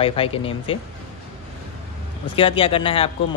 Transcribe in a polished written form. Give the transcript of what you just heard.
Wifi के name से। उसके बाद क्या करना है, आपको।